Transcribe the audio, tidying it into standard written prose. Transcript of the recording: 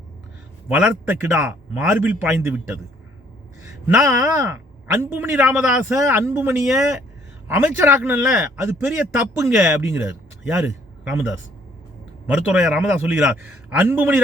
வளர்த்த கிடா மார்பில் பாய்ந்து விட்டது. நான் அன்புமணி ராமதாச அன்புமணியை அமைச்சராக்கணும்ல, அது பெரிய தப்புங்க அப்படிங்கிறார். யாரு? ராமதாஸ். மருத்துவரையா ராமதாஸ் சொல்லுகிறார், அன்புமணி.